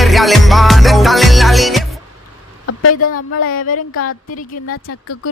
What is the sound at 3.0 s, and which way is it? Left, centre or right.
A woman's voice, left.